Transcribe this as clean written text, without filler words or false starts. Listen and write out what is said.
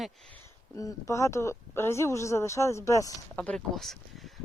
Багато разів вже залишались без абрикос.